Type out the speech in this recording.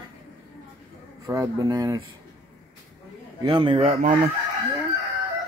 Fried bananas. Yummy, right, Mama? Yeah.